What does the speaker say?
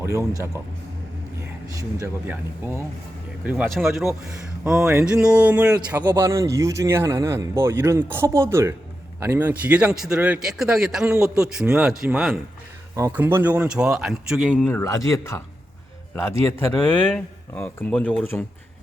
어려운 작업, 예, 쉬운 작업이 아니고, 예, 그리고 마찬가지로 엔진룸을 작업하는 이유 중에 하나는 뭐 이런 커버들 아니면 기계장치들을 깨끗하게 닦는 것도 중요하지만 근본적으로는 저 안쪽에 있는 라디에타를 근본적으로 좀